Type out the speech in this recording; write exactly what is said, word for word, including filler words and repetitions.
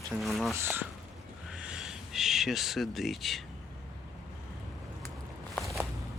Він у нас ще сидить.